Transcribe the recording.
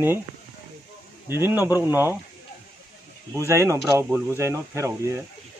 Ni bibhinno borok no bujai no brao bul bujai no pherao riye.